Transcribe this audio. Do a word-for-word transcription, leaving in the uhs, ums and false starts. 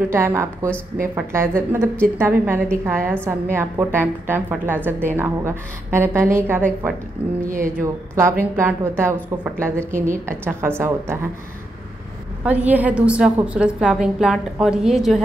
Time आपको इसमें fertiliser, मतलब जितना भी मैंने दिखाया सब में आपको time to time fertiliser देना होगा। मैंने पहले ही कहा था कि ये जो फ्लावरिंग प्लांट होता है उसको फर्टिलाइज़र की नीड अच्छा खासा होता है। और ये है दूसरा खूबसूरत फ्लावरिंग प्लांट और ये जो है।